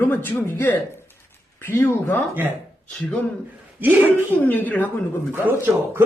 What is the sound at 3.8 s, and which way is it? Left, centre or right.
Speech, right.